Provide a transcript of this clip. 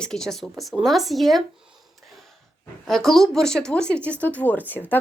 Часопис. У нас є клуб борщотворців тістотворців.